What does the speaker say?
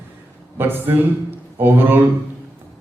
But still, overall.